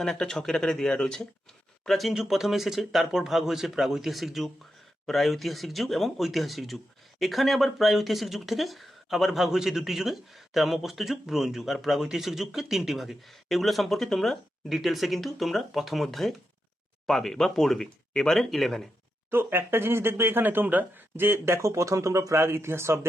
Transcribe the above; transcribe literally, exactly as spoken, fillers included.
একটা ছকের আকারে দেওয়া রয়েছে। প্রাচীন যুগ প্রথমে এসেছে, তারপর ভাগ হয়েছে প্রাগৈতিহাসিক যুগ, প্রায় ঐতিহাসিক যুগ এবং ঐতিহাসিক যুগ। এখানে আবার প্রায় ঐতিহাসিক যুগ থেকে আবার ভাগ হয়েছে দুটি যুগে, তাম্রপ্রস্তর যুগ, ব্রোঞ্জ যুগ, আর প্রাগৈতিহাসিক যুগকে তিনটি ভাগে। এগুলো সম্পর্কে তোমরা ডিটেলসে কিন্তু তোমরা প্রথম অধ্যায়ে পাবে বা পড়বে এবারের ইলেভেনে। তো একটা জিনিস দেখবে এখানে তোমরা যে দেখো, প্রথম তোমরা প্রাগ ইতিহাস শব্দের।